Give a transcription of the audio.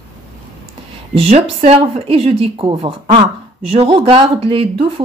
J'observe et je découvre. 1. Je regarde les deux.